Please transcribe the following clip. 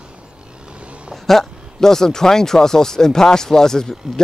There's some train trestles and past floods.